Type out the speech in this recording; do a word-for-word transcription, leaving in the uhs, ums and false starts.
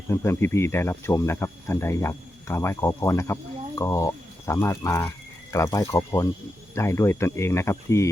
เพื่อนๆพี่ๆได้รับชมนะครับ ท่านใดอยากกราบไหว้ขอพรนะครับ ก็สามารถมากราบไหว้ขอพรได้ด้วยตนเองนะครับที่